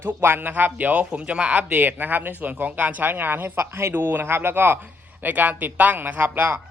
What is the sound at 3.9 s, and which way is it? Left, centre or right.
Speech, right.